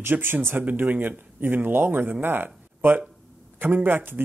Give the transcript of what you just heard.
Egyptians had been doing it even longer than that. But coming back to the